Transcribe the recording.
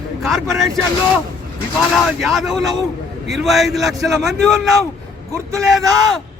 కార్పొరేషన్లో ఇవాళ యాదవులు 25 లక్షల మంది ఉన్నాం, గుర్తులేదా?